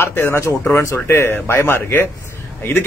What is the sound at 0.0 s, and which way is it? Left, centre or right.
A man's voice, left.